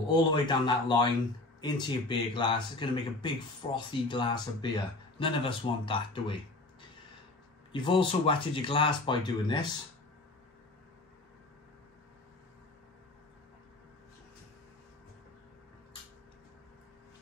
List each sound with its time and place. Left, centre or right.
0.1 s speech: centre
7.7 s speech: centre